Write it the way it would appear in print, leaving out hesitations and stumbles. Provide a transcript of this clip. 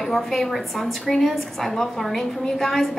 Your favorite sunscreen is, because I love learning from you guys.